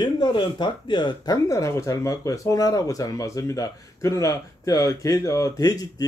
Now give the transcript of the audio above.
옛날은 닭날하고 잘 맞고요. 소날하고 잘 맞습니다. 그러나 돼지띠.